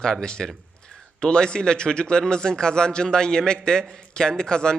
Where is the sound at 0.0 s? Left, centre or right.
Centre.